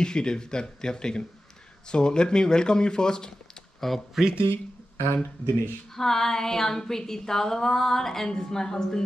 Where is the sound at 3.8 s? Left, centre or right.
Centre.